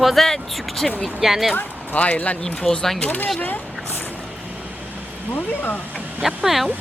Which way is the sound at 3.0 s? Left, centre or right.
Left.